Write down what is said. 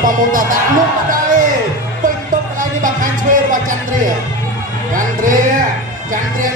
បងប្អូនតាលុកមកដែរពេញតុកកន្លែងនេះបាទខាងឆ្វេងរបស់ចន្ទ្រាចន្ទ្រាចន្ទ្រា។